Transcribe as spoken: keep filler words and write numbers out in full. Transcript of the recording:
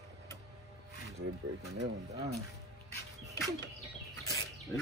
Jay breaking that one down.